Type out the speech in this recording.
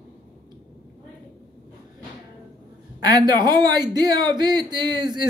And the whole idea of it is